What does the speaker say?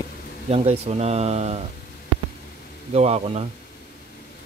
Yan guys, so na gawa ko na.